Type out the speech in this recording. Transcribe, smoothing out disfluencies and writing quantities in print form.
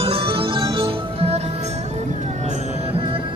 (no speech)